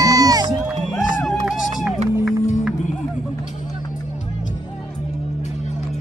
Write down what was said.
You said these words to me.